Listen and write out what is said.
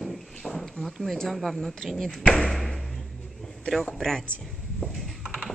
Вот мы идем во внутренний двор. Трех братьев.